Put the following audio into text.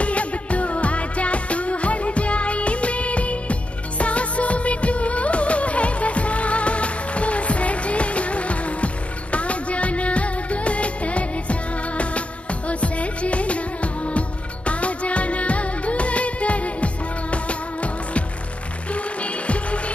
अब तो आजा तू हर जाई मेरी सांसों में तू है बसा। ओ सजना आ जाना अब तरसा, ओ सजना आ जाना अब तरसा। तूने।